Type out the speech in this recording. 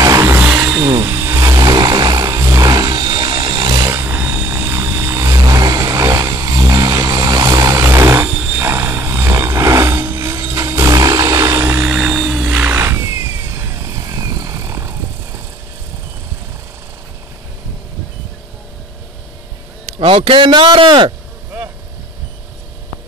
Okay, Nader.